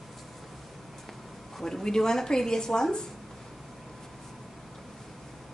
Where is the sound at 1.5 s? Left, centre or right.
Centre.